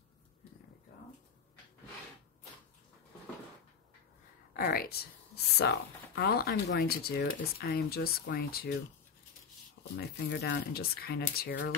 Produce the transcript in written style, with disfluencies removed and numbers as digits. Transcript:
There we go. All right, so all I'm going to do is I'm just going to hold my finger down and just kind of tear a